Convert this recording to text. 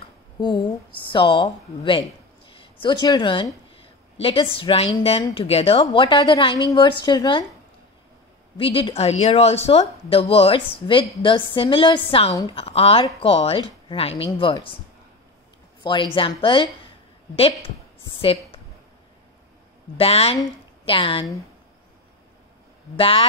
Who, saw, well. So children, let us rhyme them together. What are the rhyming words, children? We did earlier also. The words with the similar sound are called rhyming words. For example, dip, sip, ban, tan, bag.